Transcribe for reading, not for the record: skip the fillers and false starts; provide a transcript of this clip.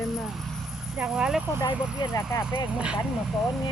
อย่างว่าแล้วก็ได้บทเรียนราคาแพงเหมือนกันเมื่อก่อนไง